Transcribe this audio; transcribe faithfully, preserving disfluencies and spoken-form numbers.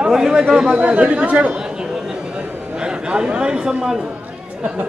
गोल्डी भाई थोड़ा गोल्डी पीछे। आरिफ भाई सब मालूम।